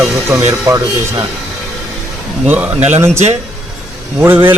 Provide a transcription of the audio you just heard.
ప్రభుత్వం ఏర్పాటు చేసిన నెల నుంచే 3000.